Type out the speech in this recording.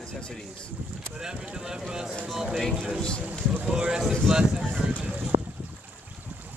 Necessities, But ever deliver us from all dangers, O glorious and blessed Virgin.